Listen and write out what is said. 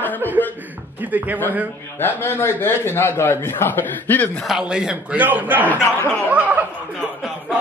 Keep the camera on him. That man right there cannot guard me. He does not lay him crazy. No, no, no, no, no, no, no, no.